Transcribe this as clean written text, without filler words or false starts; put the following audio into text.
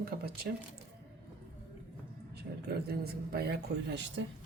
Kapatacağım. Şöyle gördüğünüz gibi bayağı koyulaştı.